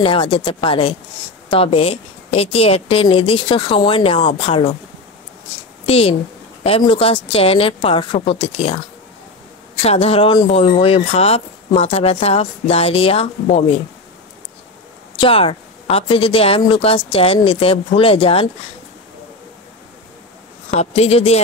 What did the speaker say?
নেওয়া যেতে পারে, তবে এটি একটি নির্দিষ্ট সময় নেওয়া ভালো। 3. এমলুকাস 10-এর পার্শ্ব প্রতিক্রিয়া। সাধারণ বমি বমি ভাব, মাথা ব্যথা, ডায়রিয়া, বমি। 4. আপনি যদি অ্যামলুকাস 10 নিতে ভুলে যান, আপনি যদি